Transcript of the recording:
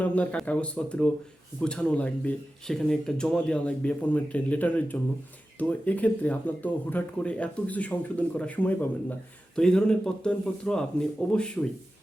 আপনার কাগজপত্র গোছানো লাগবে, সেখানে একটা জমা দেওয়া লাগবে অ্যাপয়েন্টমেন্টের লেটারের জন্য। তো এক্ষেত্রে আপনার তো হুটহাট করে এত কিছু সংশোধন করার সময় পাবেন না। তো এই ধরনের প্রত্যয়নপত্র আপনি অবশ্যই